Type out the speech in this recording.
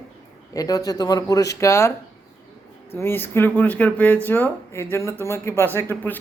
এটা হচ্ছে তোমার পুরস্কার। তুমি স্কুলে পুরস্কার পেয়েছো, এই জন্য তোমাকে বাসায় একটা পুরস্কার।